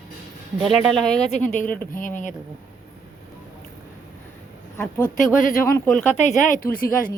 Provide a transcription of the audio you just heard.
ডালা ডালা হয়ে গেছে, কিন্তু এগুলো একটু ভেঙে ভেঙে দেবো। আর প্রত্যেক বছর যখন কলকাতায় যাই তুলসী গাছ নিয়ে।